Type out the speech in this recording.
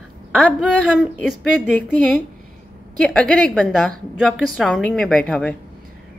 अब हम इस पे देखते हैं कि अगर एक बंदा जो आपके सराउंडिंग में बैठा हुआ है।